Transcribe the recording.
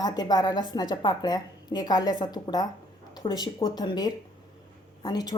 10 ते 12 लसणाच्या पाकळ्या, एक आल्याचा तुकडा, थोडीशी कोथिंबीर आणि.